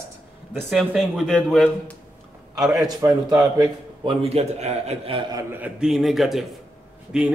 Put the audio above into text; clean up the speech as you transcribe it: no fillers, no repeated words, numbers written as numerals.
The same thing we did with RH phenotypic when we get a D negative. D.